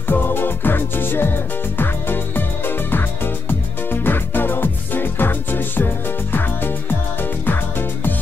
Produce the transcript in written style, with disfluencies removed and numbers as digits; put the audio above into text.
Koło kręci się. Niech ta noc nie kończy się.